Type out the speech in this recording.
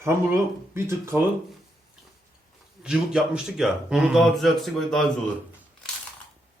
Hamuru bir tık kalın cıvık yapmıştık ya. Onu daha düzeltsek böyle daha güzel olur.